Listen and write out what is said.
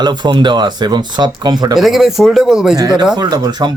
ভালো ফোম দেওয়া আছে এবং সফট কমফোর্টেবল। এটা কি ভাই ফোল্ডেবল ভাই জুতাটা? ফোল্ডেবল।